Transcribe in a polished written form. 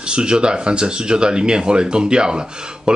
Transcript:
塑胶袋放在塑胶袋里面，后来冻掉了，后